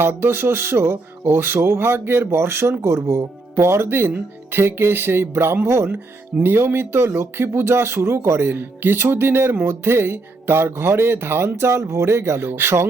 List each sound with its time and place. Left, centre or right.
0.0 s speech: right
6.4 s speech: right
12.5 s speech: right